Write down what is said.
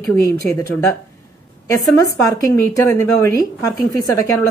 ചെയ്തിട്ടുണ്ട്. SMS, parking metre എന്നിവ വഴി പാർക്കിംഗ് ഫീസ് അടയ്ക്കാനുള്ള.